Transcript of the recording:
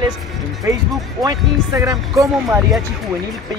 En Facebook o en Instagram como Mariachi Juvenil.